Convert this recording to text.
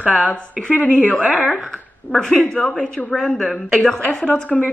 Gaat. Ik vind het niet heel erg, maar ik vind het wel een beetje random. Ik dacht even dat ik hem weer